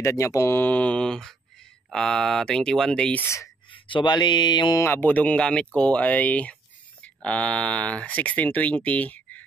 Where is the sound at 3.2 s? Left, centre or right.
Left.